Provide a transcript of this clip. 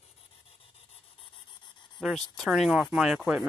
There's turning off my equipment.